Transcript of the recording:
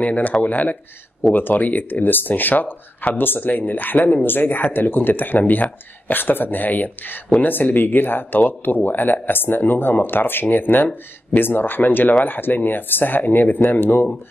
اللي أنا هقولها لك وبطريقة الاستنشاق، هتبص تلاقي ان الأحلام المزعجة حتى اللي كنت بتحلم بيها اختفت نهائيا. والناس اللي بيجي لها توتر وقلق أثناء نومها وما بتعرفش ان هي تنام، بإذن الرحمن جل وعلا هتلاقي ان نفسها ان هي بتنام نوم.